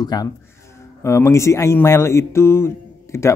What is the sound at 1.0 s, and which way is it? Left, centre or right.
Speech, left.